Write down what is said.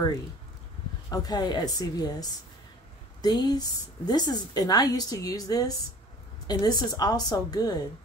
Free. Okay, at CVS. This is, and I used to use this, and this is also good.